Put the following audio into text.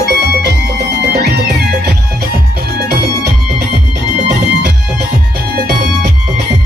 (no speech)